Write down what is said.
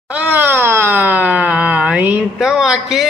Ah, então aqui.